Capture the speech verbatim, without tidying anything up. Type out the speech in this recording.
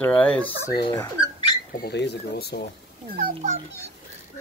Her eyes uh, a couple days ago, so.